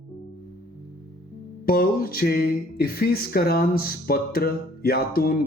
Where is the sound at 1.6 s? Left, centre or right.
Left.